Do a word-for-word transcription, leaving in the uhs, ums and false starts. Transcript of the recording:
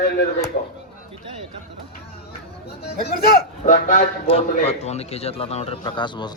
ಇರಬೇಕು. ಪ್ರಕಾಶ್ ಭೋಸ್ಲೆ. ಎಪ್ಪತ್ತೊಂದು K G ಹತ್ಲತ್ತ ನೋಡ್ರಿ ಪ್ರಕಾಶ್.